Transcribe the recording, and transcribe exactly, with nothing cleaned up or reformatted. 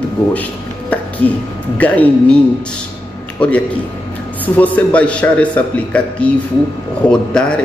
Gosta. Tá aqui, Gameint. Olha aqui. Se você baixar esse aplicativo, rodar